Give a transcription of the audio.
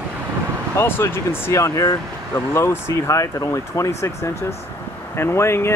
Also, as you can see on here, the low seat height at only 26 inches and weighing in